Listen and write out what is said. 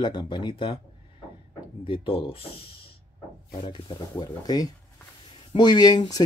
La campanita de todos para que te recuerde, ¿ok? Muy bien, señor.